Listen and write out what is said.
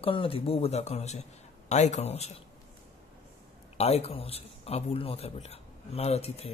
કણ નથી, બહુ બધા કણ છે. આઈ કણો છે, આઈ કણો છે. આ ભૂલ ન થાય બેટા, મારાથી થઈ.